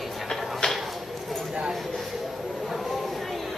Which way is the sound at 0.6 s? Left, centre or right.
Centre.